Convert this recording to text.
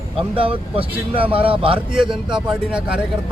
અમદાવાદ પશ્ચિમના મારા ભારતીય જનતા પાર્ટીના કાર્યકર્તા.